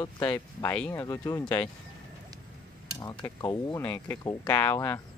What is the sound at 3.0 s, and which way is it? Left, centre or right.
Speech, centre.